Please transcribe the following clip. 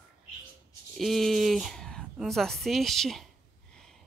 E nos assiste.